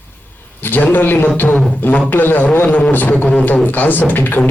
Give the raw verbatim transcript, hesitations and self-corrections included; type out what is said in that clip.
ಜನರಲ್ಲಿ ಮತ್ತು ಮಕ್ಕಳಲ್ಲಿ ಅರಿವನ್ನು ಮೂಡಿಸಬೇಕು ಅನ್ನುವಂಥ ಒಂದು ಕಾನ್ಸೆಪ್ಟ್ ಇಟ್ಕೊಂಡು.